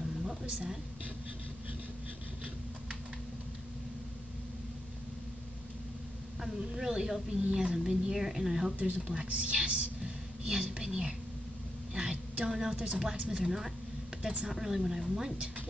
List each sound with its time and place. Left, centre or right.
6.8 s speech: centre
8.7 s speech: right
9.0 s speech: centre
9.3 s whispering: right
11.9 s a sound: centre
12.7 s speech: right
14.5 s speech: centre